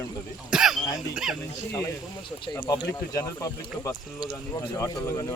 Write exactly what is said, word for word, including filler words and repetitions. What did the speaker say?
ఉంటుంది. అండ్ ఇక్కడ నుంచి public, general public బస్సుల్లో కానీ, ఆటోల్లో కానీ.